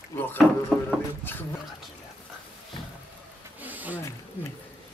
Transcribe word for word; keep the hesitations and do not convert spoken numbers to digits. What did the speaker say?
Ulah kamera kamera.